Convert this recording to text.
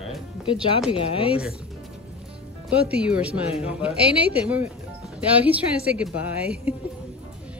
Good job, you guys. Both of you are smiling. Hey, Nathan, oh, he's trying to say goodbye.